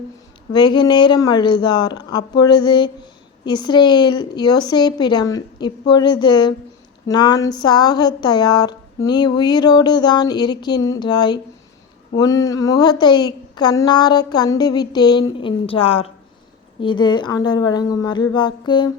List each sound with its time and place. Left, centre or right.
0.5 s speech: centre